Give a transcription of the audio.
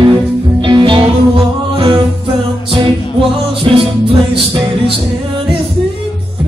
All the water fountain was misplaced. It is anything.